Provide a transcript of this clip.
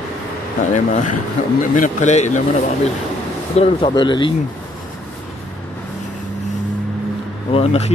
يعني ما من القلائل لما أنا بعملها. ده الراجل بتاع بلالين، هو النخيل.